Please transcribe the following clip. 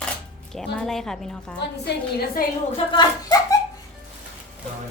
แกะมาเลยค่ะพี่น้องค่ะ ก่อนที่ใส่หนีแล้วใส่ลูกซะก่อน